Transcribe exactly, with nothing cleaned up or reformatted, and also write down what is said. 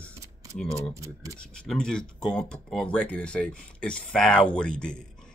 You know, let me just go on, on record and say it's foul what he did.